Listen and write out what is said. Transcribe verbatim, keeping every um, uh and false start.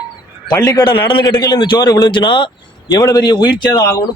பள்ளிக்கூடம் நடந்துக்கிட்டு இருக்கையில இந்த சோறு விழுந்துச்சுன்னா எவ்வளவு பெரிய உயிர் சேதம் ஆகும்னு.